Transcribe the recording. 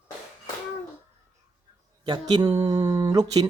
อยากกินลูกชิ้น